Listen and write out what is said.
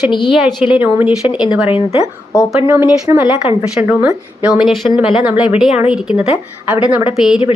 ഈ ആഴ്ചയിലെ നോമിനേഷൻ എന്ന് പറയുന്നത് ഓപ്പൺ നോമിനേഷനുമല്ല, കൺഫെഷൻ റൂം നോമിനേഷനുമല്ല. നമ്മൾ എവിടെയാണോ ഇരിക്കുന്നത് അവിടെ നമ്മുടെ പേര്.